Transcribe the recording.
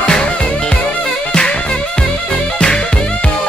(no speech)